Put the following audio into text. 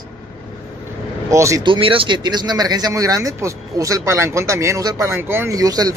O si tú miras que tienes una emergencia muy grande, pues usa el palancón también, usa el palancón y usa el